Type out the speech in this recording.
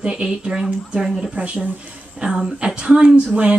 They ate during the Depression. At times when